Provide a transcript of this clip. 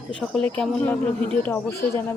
তো সকলে কেমন লাগলো ভিডিওটা অবশ্যই জানাবেন।